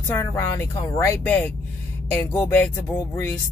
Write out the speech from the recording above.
Turn around and come right back and go back to Breaux Bridge.